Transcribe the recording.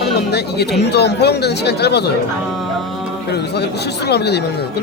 하는 건데 이게 점점 허용되는 시간이 짧아져요. 그리고 여기서 이렇게 실수를 하게 되면은.